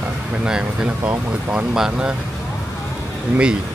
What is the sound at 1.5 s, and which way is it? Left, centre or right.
Speech, centre.